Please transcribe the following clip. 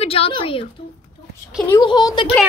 A job for you. Can you hold the camera?